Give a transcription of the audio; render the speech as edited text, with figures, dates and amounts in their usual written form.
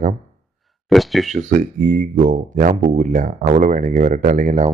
Trust issues, ego, ഞാൻ പോവില്ല, അവൾ വേണമെങ്കിൽ വരട്ടെ, അല്ലെങ്കിൽ അവൻ.